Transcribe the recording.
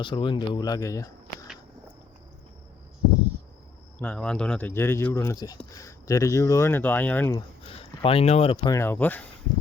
અસર હોય ને તો એવું લાગે છે. ના, વાંધો નથી, ઝેરી જીવડો નથી. ઝેરી જીવડો હોય ને તો અહીંયા હોય ને પાણી ન વરે ફળણા ઉપર.